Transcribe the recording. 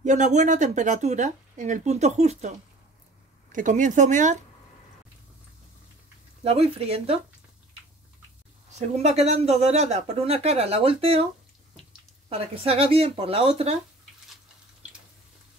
Y a una buena temperatura, en el punto justo, que comienzo a humear, la voy friendo. Según va quedando dorada por una cara, la volteo para que se haga bien por la otra.